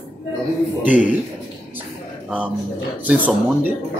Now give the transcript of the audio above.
Day since on Monday.